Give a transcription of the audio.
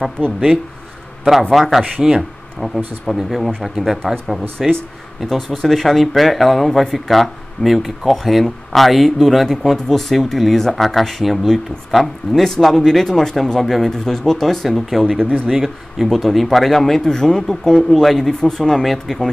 Para poder travar a caixinha. Então, como vocês podem ver, eu vou mostrar aqui em detalhes para vocês. Então, se você deixar ela em pé, ela não vai ficar meio que correndo aí durante enquanto você utiliza a caixinha Bluetooth, tá? Nesse lado direito nós temos obviamente os dois botões, sendo que é o liga-desliga e o botão de emparelhamento, junto com o LED de funcionamento, que quando